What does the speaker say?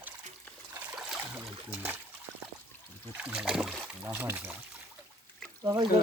লাফাইছা।